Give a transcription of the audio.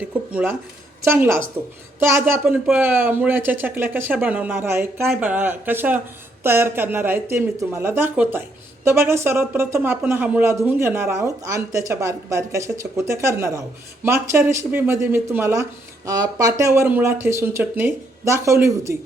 खूप मुळा चांगला असतो. तर आज आपण मुळ्याच्या चकल्या कशा बनवणार आहे, कशा तयार करणार आहे ते मी तुम्हाला दाखवत आहे. तर बघा, सर्वात प्रथम आपण हा मुळा धुवून घेणार आहोत आणि त्याच्या बारीक बारीक अशा चकोत्या करणार आहोत. मागच्या रेसिपीमध्ये मी तुम्हाला पाट्यावर मुळा ठेसून चटणी दाखवली होती.